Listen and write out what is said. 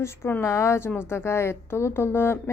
Kuşburnu ağacımız da gayet dolu dolu.